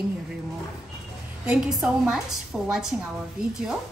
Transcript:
You remove. Thank you so much for watching our video.